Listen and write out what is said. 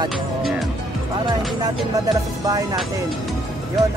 Ayan. Para hindi natin madala sa bahay natin. Yon.